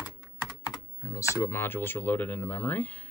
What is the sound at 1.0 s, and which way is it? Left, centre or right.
Speech, centre.